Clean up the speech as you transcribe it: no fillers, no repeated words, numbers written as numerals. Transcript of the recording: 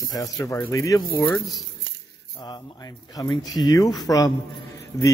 The pastor of Our Lady of Lourdes. I'm coming to you from the